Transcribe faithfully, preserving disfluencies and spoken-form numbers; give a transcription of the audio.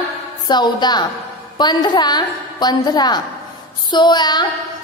चौदा, पंधरा पंधरा, सोळा.